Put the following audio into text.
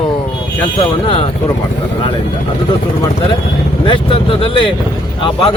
ಕೆಲಸವನ್ನು ಶುರು ಮಾಡ್ತಾರೆ. ನಾಳೆಯಿಂದ ಅದನ್ನು ಶುರು ಮಾಡ್ತಾರೆ. ನೆಕ್ಸ್ಟ್ ಹಂತದಲ್ಲಿ ಆ ಭಾಗ.